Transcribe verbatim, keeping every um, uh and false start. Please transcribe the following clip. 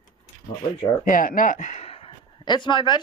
Not very sharp. Yeah, not. It's my vegetable.